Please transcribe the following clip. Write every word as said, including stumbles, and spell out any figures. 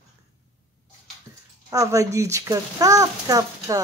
А водичка кап-кап-кап.